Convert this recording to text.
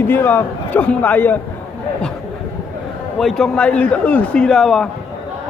ទៀតបាទ ចុងដៃវៃចុងដៃលឺទៅអឺស៊ីដែរបាទ។